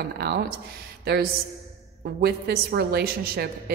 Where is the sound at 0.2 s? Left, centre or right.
Right.